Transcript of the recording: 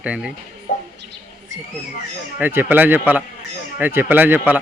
అయింది. ఏ చెప్పలే చెప్పాలా, ఏ చెప్పలే చెప్పాలా.